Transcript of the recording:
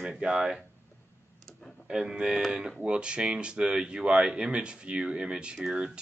Guy. And then we'll change the UIImageView image here